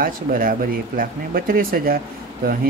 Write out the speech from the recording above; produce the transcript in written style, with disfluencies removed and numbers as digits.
5 બરાબર 1,32,000. તો અહીં.